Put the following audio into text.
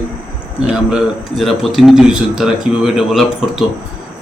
আমরা যারা প্রতিনিধি হয়েছেন তারা কীভাবে ডেভেলপ করতো।